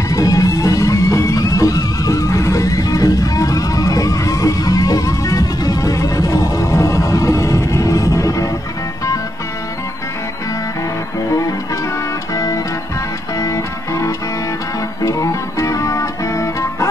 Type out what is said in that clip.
(no speech)